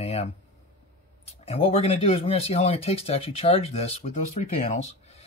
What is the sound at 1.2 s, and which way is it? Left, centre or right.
Speech, centre.